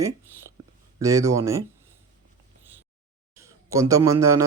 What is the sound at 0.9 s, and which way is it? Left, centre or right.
Speech, centre.